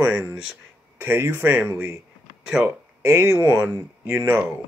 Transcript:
Friends, tell your family, tell anyone you know.